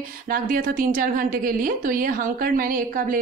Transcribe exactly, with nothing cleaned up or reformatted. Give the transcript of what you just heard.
रख दिया था तीन चार घंटे के लिए। तो ये हंकड़ मैंने एक कप ले।